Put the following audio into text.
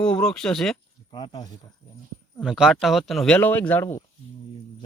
વૃક્ષ છે. કાંટા છે પાછા. અને કાંટા હોત તેનો વેલો હોય કે ઝાડવું?